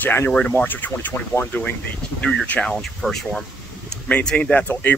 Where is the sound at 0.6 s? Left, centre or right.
Left.